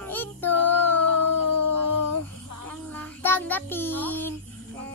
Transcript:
Ito. Tanggapin.